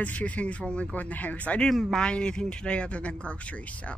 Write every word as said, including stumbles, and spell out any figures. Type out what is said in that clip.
A few things when we go in the house. I didn't buy anything today other than groceries, so.